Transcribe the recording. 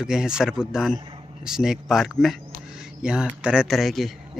चुके हैं सर्प उद्यान स्नेक पार्क में। यहाँ तरह तरह के।